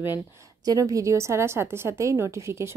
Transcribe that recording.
যেন ভিডিও ছাড়ার সাথে সাথেই নোটিফিকেশন।